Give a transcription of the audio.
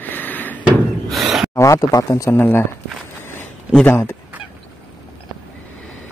வாத்து பார்த்தேன்னு சொன்னேன்ல, இதான் அது.